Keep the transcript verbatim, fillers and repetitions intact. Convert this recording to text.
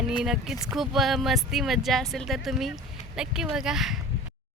आणि नक्कीच खूप अ, मस्ती मज्जा असेल, तर तुम्ही नक्की बघा.